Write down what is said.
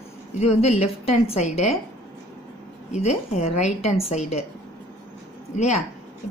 இது வந்து left hand side, இது right hand side இல்லையா?